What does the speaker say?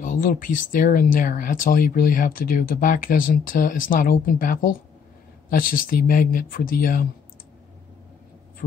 A little piece there and there. That's all you really have to do. The back doesn't, it's not open baffle. That's just the magnet for the